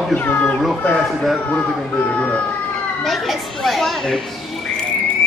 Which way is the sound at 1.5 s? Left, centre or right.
Left.